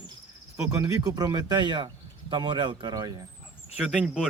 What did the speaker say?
Споконвіку Прометея там орел карає, що день Божий.